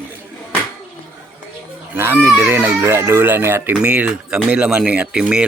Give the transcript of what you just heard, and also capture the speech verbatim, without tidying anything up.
Nami dire nagdula ni Ate Mil. Kami laman ni Ate Mil.